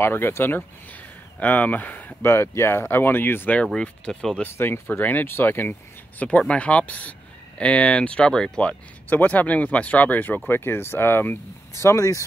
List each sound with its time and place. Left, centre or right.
0.0 s speech: left
2.2 s speech: left
3.6 s speech: centre
4.4 s speech: left